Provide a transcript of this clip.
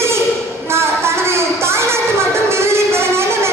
தனது தாய்நாட்டு மட்டும் விடுதலை பெற வேண்டும்.